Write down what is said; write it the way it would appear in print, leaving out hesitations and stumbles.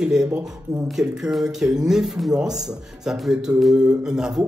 Célèbre ou quelqu'un qui a une influence. Ça peut être un avocat.